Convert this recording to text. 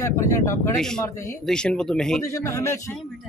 Present आप गड़े के मारते ही। पोजीशन पर तुम्हें ही। पोजीशन में हमें अच्छी।